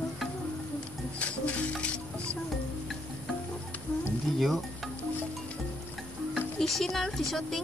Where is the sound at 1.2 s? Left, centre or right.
Left.